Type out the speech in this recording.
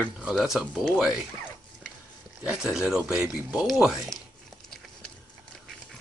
Oh, that's a boy. That's a little baby boy.